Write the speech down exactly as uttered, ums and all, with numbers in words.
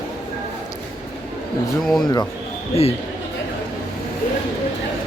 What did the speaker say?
Üzüm on lira. İyi.